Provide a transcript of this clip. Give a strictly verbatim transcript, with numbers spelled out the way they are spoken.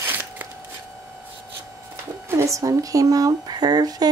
This one came out perfect.